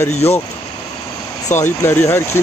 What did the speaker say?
Yok. Sahipleri her kim.